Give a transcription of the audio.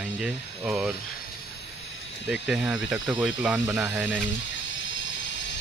आएंगे और देखते हैं, अभी तक तो कोई प्लान बना है नहीं।